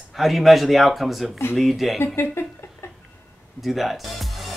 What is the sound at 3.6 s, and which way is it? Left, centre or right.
Speech, centre.